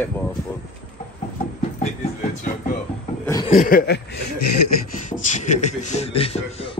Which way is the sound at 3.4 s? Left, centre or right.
Left.